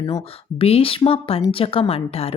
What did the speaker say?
భీష్మ పంచకం అంటారు.